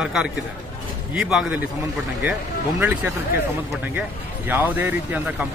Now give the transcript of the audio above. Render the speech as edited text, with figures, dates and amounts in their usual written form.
ಸರ್ಕಾರಕ್ಕಿದೆ. ಈ ಭಾಗದಲ್ಲಿ ಸಂಬಂಧಪಟ್ಟಂಗೆ, ಬೊಮ್ಮನಹಳ್ಳಿ ಕ್ಷೇತ್ರಕ್ಕೆ ಸಂಬಂಧಪಟ್ಟಂಗೆ ಯಾವುದೇ ರೀತಿಯಾದ.